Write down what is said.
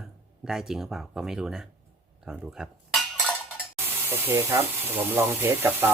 ได้จริงหรือเปล่าก็ไม่รู้นะ ลองดูครับ โอเคครับผมลอง test กับเตา